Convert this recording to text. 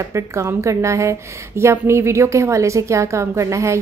Separate काम करना है या अपनी वीडियो के हवाले से क्या काम करना है।